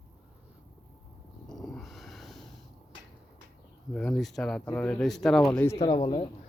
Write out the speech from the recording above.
দেখেন ইস্তারা, তারা এটা ইস্তারা বলে, ইস্তারা বলে।